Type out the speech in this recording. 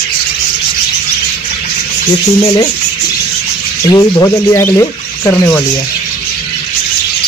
ये फीमेल है, ये भी बहुत जल्दी एग ले करने वाली है।